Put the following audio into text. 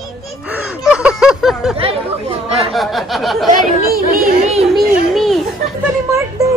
Daddy, me, me, me, me, me. Ni Mark.